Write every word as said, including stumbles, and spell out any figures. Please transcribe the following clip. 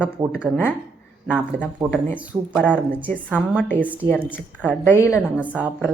போட்டுக்கோங்க. நான் அப்படி தான் போட்டிருந்தேன். சூப்பராக இருந்துச்சு, செம்ம டேஸ்டியாக இருந்துச்சு. கடையில் நாங்கள் சாப்பிட்ற.